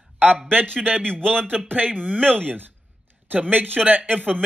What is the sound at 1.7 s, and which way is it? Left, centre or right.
A man's voice, right.